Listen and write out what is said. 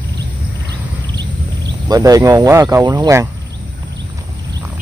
Bên đây ngon quá, câu nó không ăn.